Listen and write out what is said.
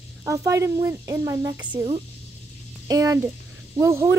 I'll fight him in my mech suit, and we'll hold.